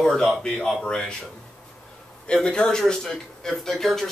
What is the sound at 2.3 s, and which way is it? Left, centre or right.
A man's voice, centre.